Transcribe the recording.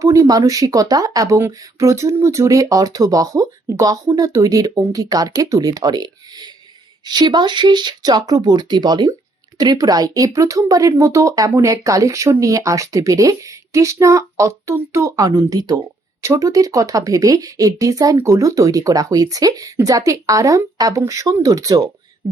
মানসিকতা এবং প্রজন্ম জুড়ে অর্থবহ গহনা তৈরির অঙ্গীকারকে তুলে ধরে। শিবাশিস চক্রবর্তী বলেন, ত্রিপুরায় এই প্রথমবারের মতো এমন এক কালেকশন নিয়ে আসতে পেরে কৃষ্ণা অত্যন্ত আনন্দিত। ছোটদের কথা ভেবে এই ডিজাইনগুলো তৈরি করা হয়েছে, যাতে আরাম এবং সৌন্দর্য।